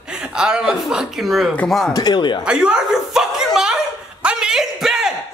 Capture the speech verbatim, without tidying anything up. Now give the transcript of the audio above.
Out of my fucking room. Come on. Ilya. Are you out of your fucking mind? I'm in bed!